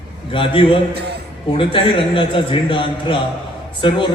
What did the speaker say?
गादीवर कोणत्याही रंगाचा झेंडा अंथरा, सर्व.